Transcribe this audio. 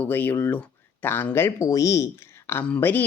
താങ്കൾ പോയി.